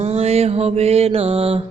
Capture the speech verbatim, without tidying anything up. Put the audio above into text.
হবে না।